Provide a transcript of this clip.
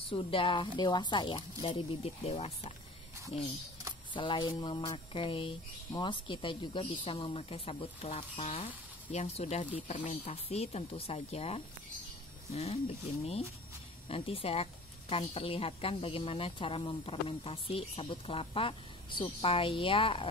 Sudah dewasa ya, dari bibit dewasa. Nih, selain memakai moss, kita juga bisa memakai sabut kelapa yang sudah difermentasi tentu saja. Nah, begini. Nanti saya akan perlihatkan bagaimana cara memfermentasi sabut kelapa supaya